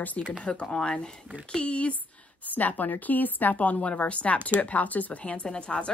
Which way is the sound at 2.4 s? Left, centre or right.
Left.